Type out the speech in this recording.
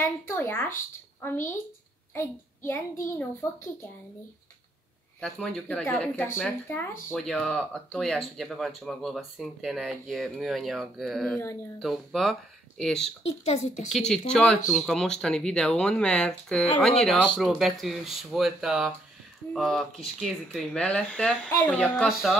Tojást, amit egy ilyen dínó fog kikelni. Tehát mondjuk el a gyerekeknek, hogy a tojás ugye be van csomagolva szintén egy műanyag tokba, és itt az kicsit csaltunk a mostani videón, mert annyira apró betűs volt a kis kézikönyv mellette, hogy a Kata